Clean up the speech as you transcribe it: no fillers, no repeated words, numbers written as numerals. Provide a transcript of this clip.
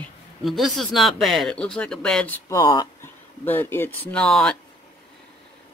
Now, this is not bad. It looks like a bad spot, but it's not.